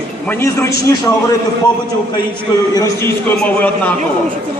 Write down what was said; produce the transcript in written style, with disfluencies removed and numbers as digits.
Мені зручніше говорити в побуті українською і російською мовою однаково.